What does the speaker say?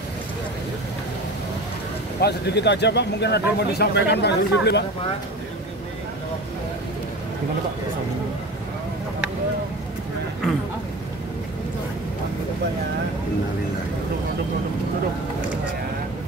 Pak, sedikit aja Pak, mungkin ada yang mau disampaikan Pak Zulkifli Pak. Gimana Pak? Innalillahi. Duduk.